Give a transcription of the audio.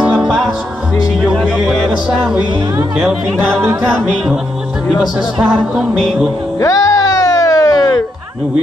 La paz. Si yo hubiera sabido que al final del camino ibas a estar conmigo. Me hubiera